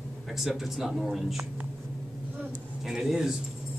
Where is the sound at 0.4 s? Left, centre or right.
Centre.